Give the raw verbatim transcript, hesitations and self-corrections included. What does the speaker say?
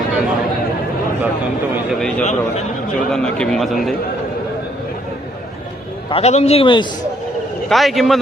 जातो तो म्हैस जाफराबाद. विचारू त्यांना किंमत आणि ते. काका, तुमची म्हैस काय किंमत?